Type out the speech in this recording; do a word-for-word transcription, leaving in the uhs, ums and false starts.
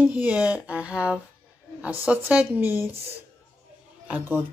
Here I have assorted meat, I got.